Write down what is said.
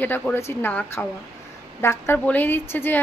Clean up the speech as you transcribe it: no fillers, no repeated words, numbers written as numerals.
যেটা করেছি না খাওয়া। ডাক্তার বলেই দিচ্ছে যে।